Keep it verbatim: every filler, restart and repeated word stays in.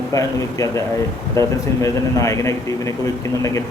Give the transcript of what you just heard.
എന്ന വ്യക്തി അദ്ദേഹത്തിന്റെ സിനിമയിൽ തന്നെ നായകനായിട്ട് ഇവനൊക്കെ വെക്കുന്നുണ്ടെങ്കിൽ.